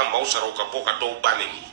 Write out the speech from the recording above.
Maaw sara u ka bɔ ka dɔw ba neni.